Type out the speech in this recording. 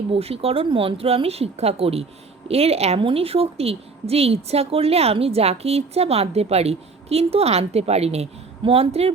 বশীকরণ মন্ত্র আমি শিক্ষা করি। এর এমনই শক্তি যে ইচ্ছা করলে আমি যাকে ইচ্ছা বাঁধতে পারি, কিন্তু আনতে পারি নে। মন্ত্রের।